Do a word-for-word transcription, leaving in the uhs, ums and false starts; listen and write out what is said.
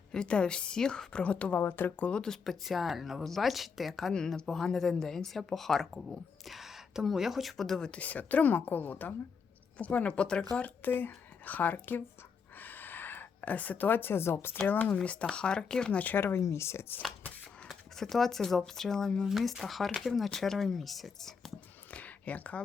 Вітаю всіх! Приготувала три колоди спеціально. Ви бачите, яка непогана тенденція по Харкову. Тому я хочу подивитися трьома колодами. Буквально по три карти. Харків. Е, Ситуація з обстрілами міста Харків на червень місяць. Ситуація з обстрілами міста Харків на червень місяць. Яка